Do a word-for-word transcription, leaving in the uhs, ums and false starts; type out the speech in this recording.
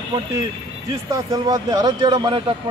తీస్తా సెల్వాద్ని అరెస్ట్ చేయడం అనేటటువంటి.